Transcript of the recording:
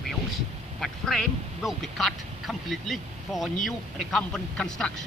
Wheels, but frame will be cut completely for new recumbent construction.